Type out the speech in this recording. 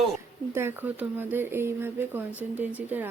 দেখো, তোমাদের এইভাবে কনসিস্টেন্সিটা।